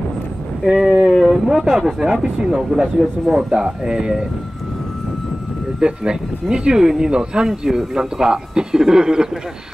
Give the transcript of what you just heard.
モーターですね、アクシーのブラシレスモーター、ですね、22の30なんとかっていう。